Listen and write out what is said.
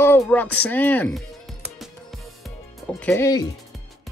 Oh, Roxanne. Okay.